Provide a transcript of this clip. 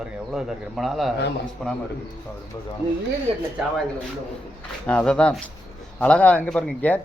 பாருங்க எவ்வளோ இதாக இருக்குது, ரொம்ப நாளாக யூஸ் பண்ணாமல் இருக்குது. ரொம்ப கவனம். இந்த வீடு கட்டின சாமான்களை உள்ள போட்டு. அதை தான் அழகாக எங்கே பாருங்க கேட்.